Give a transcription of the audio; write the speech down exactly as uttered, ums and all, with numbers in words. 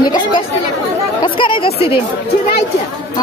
म्हणजे कसं कसं कसं करायचं असते ते? चिरायच्या.